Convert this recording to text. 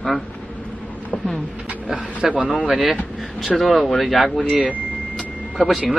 嗯。在广东我感觉吃多了，我的牙估计快不行了。